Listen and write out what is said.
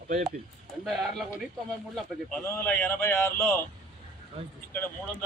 86లో కొని 93లో అప్పచెప్పింది. 1986లో ఇక్కడ 300.